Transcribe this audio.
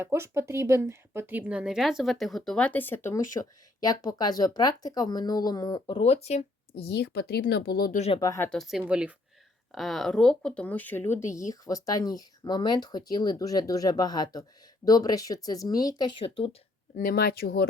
Також потрібно нав'язувати, готуватися, тому що, як показує практика, в минулому році їх потрібно було дуже багато символів року, тому що люди їх в останній момент хотіли дуже-дуже багато. Добре, що це змійка, що тут нема чого.